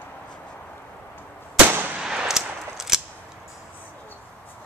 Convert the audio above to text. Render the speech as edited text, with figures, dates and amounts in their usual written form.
(no speech)